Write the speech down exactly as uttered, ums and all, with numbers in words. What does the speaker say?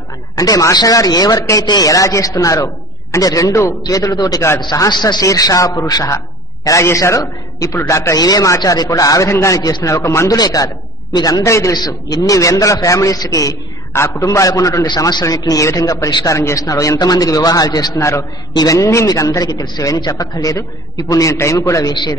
అంటే మాస్టర్ గారు ఏ వర్క్ అయితే ఎలా చేస్తున్నారో, అంటే రెండు చేతులతోటి కాదు, సహస్ర శీర్ష పురుష ఎలా చేశారో ఇప్పుడు డాక్టర్ ఏవేం ఆచార్య కూడా ఆ విధంగానే చేస్తున్నారు. ఒక మందులే కాదు, మీకు అందరికీ తెలుసు ఎన్ని వందల ఫ్యామిలీస్కి ఆ కుటుంబాలకు ఉన్నటువంటి సమస్యలన్నింటినీ ఏ విధంగా పరిష్కారం చేస్తున్నారో, ఎంతమందికి వివాహాలు చేస్తున్నారో, ఇవన్నీ మీకు అందరికీ తెలుసు. ఇవన్నీ చెప్పక్కర్లేదు. ఇప్పుడు నేను టైం కూడా వేస్ట్ చేయదు.